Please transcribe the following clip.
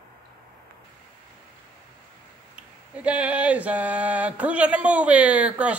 Hey guys, cruising the movie across